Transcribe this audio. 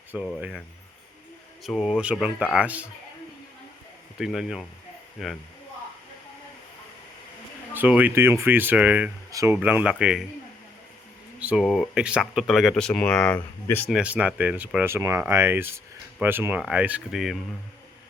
So, ayan. So, sobrang taas. Tingnan nyo. Ayan. So, ito yung freezer. Sobrang laki. So, eksakto talaga to sa mga business natin. So, para sa mga ice, para sa mga ice cream.